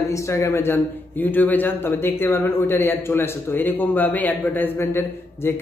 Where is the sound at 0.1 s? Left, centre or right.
Left.